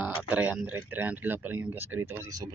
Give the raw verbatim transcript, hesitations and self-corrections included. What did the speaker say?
three hundred. three hundred lang pala yung gas ko dito kasi sobrang